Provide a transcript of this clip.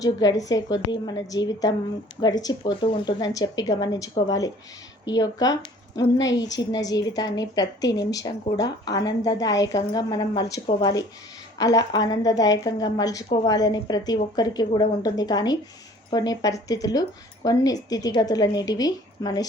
గడిసే కొద్దీ మన జీవితం గడిచిపోతూ ఉంటుందని చెప్పి గమనించుకోవాలి. ఈ యొక్క ఉన్న ఈ చిన్న జీవితాన్ని ప్రతి నిమిషం కూడా ఆనందదాయకంగా మనం మలుచుకోవాలి. అలా ఆనందదాయకంగా మలుచుకోవాలని ప్రతి ఒక్కరికి కూడా ఉంటుంది. కానీ కొన్ని పరిస్థితులు, కొన్ని స్థితిగతులు అనేటివి మనిషి.